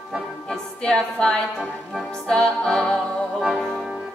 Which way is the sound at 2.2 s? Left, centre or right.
Centre.